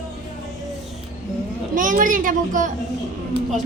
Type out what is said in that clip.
మేము కూడా తింటాము.